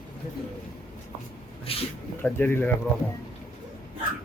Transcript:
Kajjari le program.